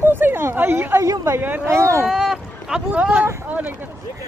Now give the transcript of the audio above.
Ay, ayun ba yun? Oo. Abot. Oo,